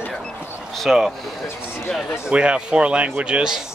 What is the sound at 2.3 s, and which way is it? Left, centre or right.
Speech, centre.